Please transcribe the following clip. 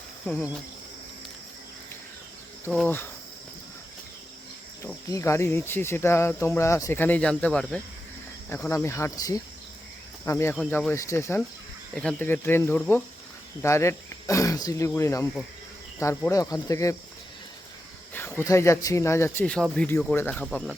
তো তো কী গাড়ি নিচ্ছি সেটা তোমরা সেখানেই জানতে পারবে। এখন আমি হাঁটছি, আমি এখন যাব স্টেশন, এখান থেকে ট্রেন ধরবো, ডাইরেক্ট শিলিগুড়ি নামবো। তারপরে ওখান থেকে কোথায় যাচ্ছি না যাচ্ছি সব ভিডিও করে দেখাবো আপনাদের।